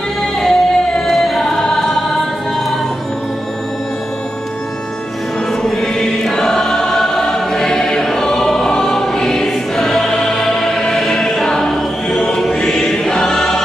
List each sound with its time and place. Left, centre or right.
0.4 s choir: centre
5.5 s choir: centre